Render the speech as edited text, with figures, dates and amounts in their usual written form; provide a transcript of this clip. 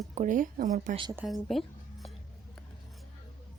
করে আমার পাশে থাকবে।